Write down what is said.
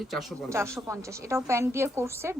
450। 450। এটাও প্যান্ট দিয়ে কোর্সের।